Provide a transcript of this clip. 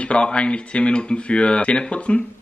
Ich brauche eigentlich 10 Minuten für Zähneputzen.